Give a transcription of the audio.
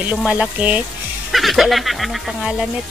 Lumalaki. Hindi ko alam kung anong pangalan nito.